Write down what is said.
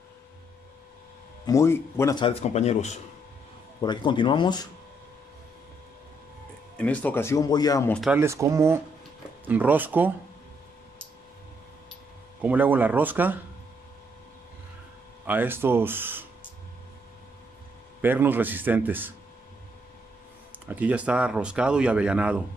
Muy buenas tardes, compañeros. Por aquí continuamos. En esta ocasión voy a mostrarles cómo rosco, cómo le hago la rosca a estos pernos resistentes. Aquí ya está roscado y avellanado.